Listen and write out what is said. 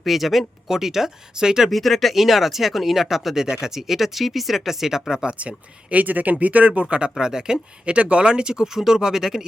পেয়ে যাবেন কোটিটা। সো এটার ভিতরে একটা ইনার আছে, এখন ইনারটা আপনাদের দেখাচ্ছি। এটা 3 পিসের একটা সেট আপনারা পাচ্ছেন। এই যে দেখেন ভিতরের বোরকাটা আপনারা দেখেন, এটা গলার নিচে খুব সুন্দরভাবে দেখেন।